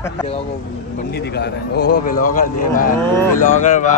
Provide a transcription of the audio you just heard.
जगह को मंडी दिखा रहे हैं। ओहो ब्लॉगर दे भाई, ब्लॉगर।